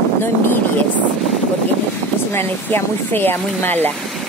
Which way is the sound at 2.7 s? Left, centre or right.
Left.